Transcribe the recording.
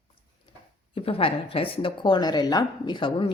இப்போ பாருங்கள் ஃப்ரெண்ட்ஸ், இந்த கோர்னர் எல்லாம் மிகவும்